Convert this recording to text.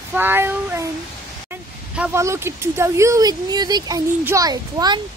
File and have a look into the view with music and enjoy it. 1,